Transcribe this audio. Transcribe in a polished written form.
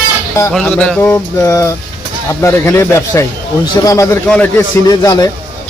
আমরা তো আপনার এখানে ব্যবসায়ী, ওই হিসেবে আমাদেরকে অনেকে চিনে জানে।